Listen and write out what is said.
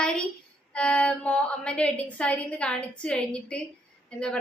സാരി അമ്മേന്റെ വെഡിങ് സാരി എന്ന് കാണിച്ചു കഴിഞ്ഞിട്ട് എന്താ.